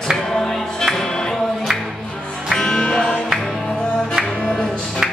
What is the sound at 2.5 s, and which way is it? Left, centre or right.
Music, centre.